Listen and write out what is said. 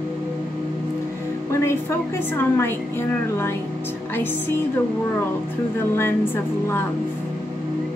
When I focus on my inner light, I see the world through the lens of love.